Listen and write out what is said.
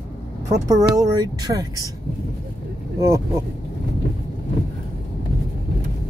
Proper railroad tracks. Oh.